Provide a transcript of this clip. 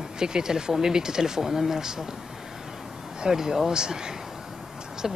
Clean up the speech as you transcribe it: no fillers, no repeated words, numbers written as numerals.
Fick vi telefon, vi bytte telefonnummer och så hörde vi av oss sen. Så.